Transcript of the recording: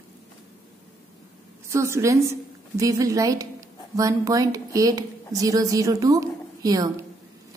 So students, we will write 1.8002 here.